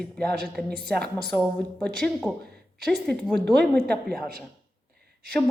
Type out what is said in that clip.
Пляжі та місцях масового відпочинку, чистить водойми та пляжі. Щоб